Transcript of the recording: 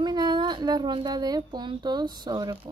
Terminada la ronda de puntos sobre puntos.